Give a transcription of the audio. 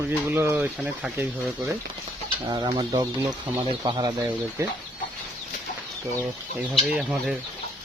মুরগিগুলো এখানে থাকে এইভাবে করে, আর আমার ডগগুলো খামারের পাহারা দেয় ওদেরকে। তো এইভাবেই আমাদের।